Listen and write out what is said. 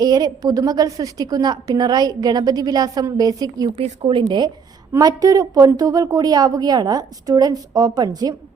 ഏറെ പുതുമകൾ സൃഷ്ടിക്കുന്ന പിണറായി ഗണപതി വിലാസം ബേസിക് UP സ്കൂളിന്റെ മറ്റൊരു പൊൻതൂവൽ കൂടിയാവുകയാണ് students open gym.